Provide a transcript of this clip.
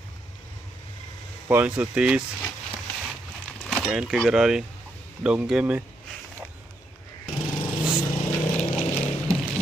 530 can के गरारे डोंगे में।